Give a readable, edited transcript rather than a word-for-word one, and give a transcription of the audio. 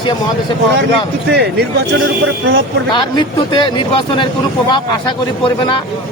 মহাদেশে পাওয়া বিরল। মৃত্যুতে নির্বাচনের উপরে প্রভাব পড়বে? তার মৃত্যুতে নির্বাচনের কোনো প্রভাব আশা করি পড়বে না।